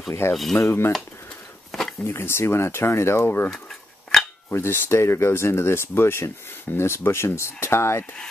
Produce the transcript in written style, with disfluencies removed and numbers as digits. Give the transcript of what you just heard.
We have movement. You can see when I turn it over where this stator goes into this bushing, and this bushing's tight.